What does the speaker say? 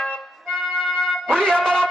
Puliyampalam.